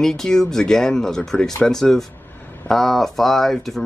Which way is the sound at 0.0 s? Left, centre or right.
Centre.